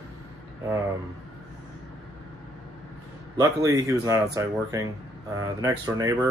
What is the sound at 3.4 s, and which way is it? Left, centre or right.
Speech, centre.